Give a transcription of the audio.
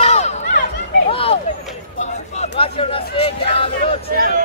Qua c'è una sedia, veloce!